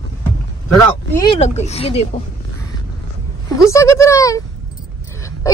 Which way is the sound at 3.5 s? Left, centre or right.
Centre.